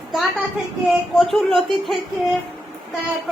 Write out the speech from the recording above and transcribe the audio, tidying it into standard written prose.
ডাঁটা থেকে, কচুর লতি থেকে, তারপর।